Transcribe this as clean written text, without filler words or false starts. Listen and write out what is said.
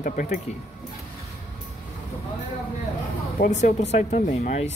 Aperta aqui. Pode ser outro site também, mas